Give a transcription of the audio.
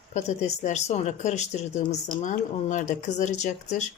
Patatesler sonra karıştırdığımız zaman onlar da kızaracaktır.